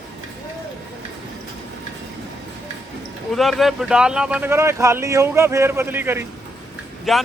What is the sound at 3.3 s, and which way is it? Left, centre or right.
A man's voice, centre.